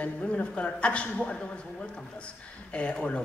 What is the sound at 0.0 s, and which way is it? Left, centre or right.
A woman's voice, left.